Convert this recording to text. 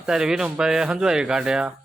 અત્યારે વિરમભાઈ હંજવારી કાઢ્યા.